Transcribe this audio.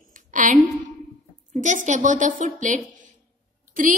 And just above the foot plate, three